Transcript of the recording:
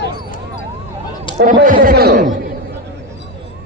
30 సెకండ్లు.